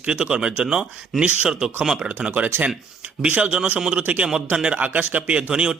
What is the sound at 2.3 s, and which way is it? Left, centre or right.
A man's voice, right.